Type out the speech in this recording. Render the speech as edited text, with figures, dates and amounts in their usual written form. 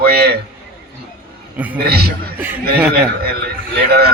పోయే ఇంద్రేశం లీడర్.